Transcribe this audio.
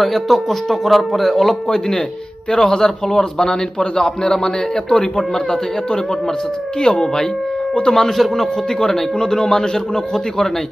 এত কষ্ট করার পরে অল্প কয়দিনে 13,000 ফলোয়ার্স বানানোর পরে যে আপনারা মানে এত রিপোর্ট মারতাছে, এত রিপোর্ট মারছে, কি হবো ভাই? ও তো মানুষের কোনো ক্ষতি করে নাই, কোনোদিনও মানুষের কোনো ক্ষতি করে নাই।